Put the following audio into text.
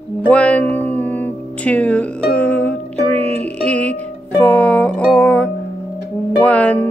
1, 2, 3, 4, 1.